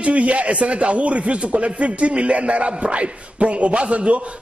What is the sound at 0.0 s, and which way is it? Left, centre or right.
A man's voice, right.